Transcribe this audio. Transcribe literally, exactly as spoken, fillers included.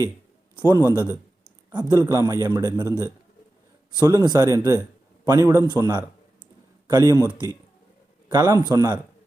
Phone வந்தது அப்துல் கலாம் ஐயாவிடமிருந்து. சொல்லுங்க sir என்று பணிவுடன் சொன்னார் கலியமூர்த்தி. கலாம் சொன்னார்.